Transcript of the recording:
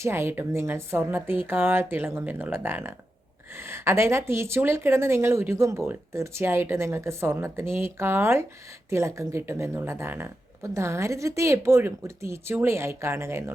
തീർച്ചയായിട്ടും നിങ്ങൾ സ്വർണത്തേക്കാൾ തിളങ്ങുമെന്നുള്ളതാണ്. അതായത് ആ തീച്ചൂളിൽ കിടന്ന് നിങ്ങൾ ഉരുകുമ്പോൾ തീർച്ചയായിട്ടും നിങ്ങൾക്ക് സ്വർണത്തിനേക്കാൾ തിളക്കം കിട്ടുമെന്നുള്ളതാണ്. അപ്പോൾ ദാരിദ്ര്യത്തെ എപ്പോഴും ഒരു തീച്ചൂളയായി കാണുക എന്നുള്ളത്.